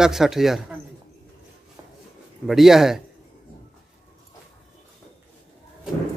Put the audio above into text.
1,60,000। बढ़िया है।